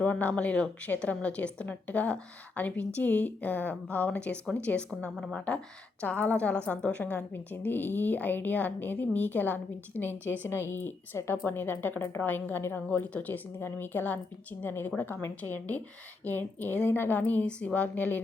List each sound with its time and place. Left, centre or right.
0.0 s a woman's voice: left
17.8 s a woman's voice: left